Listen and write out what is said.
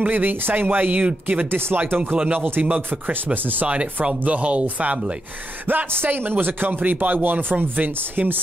The same way you'd give a disliked uncle a novelty mug for Christmas and sign it from the whole family. That statement was accompanied by one from Vince himself.